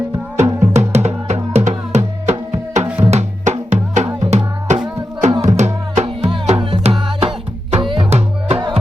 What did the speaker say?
(no speech)